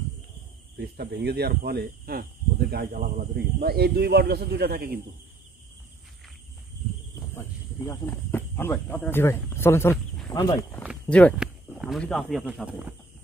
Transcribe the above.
ব্রিজটা ভেঙে দেওয়ার ফলে ওদের গায়ে জ্বালা ফালা ধরে গেছে। বা এই দুই বট গাছে দুইটা থাকে কিন্তু। ঠিক আছে ভাই, জি ভাই, চলেন চলেন। ভাই। জি ভাই, আমি কিন্তু আছি আপনার সাথে।